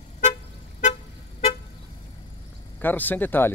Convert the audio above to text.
Carro sem detalhes.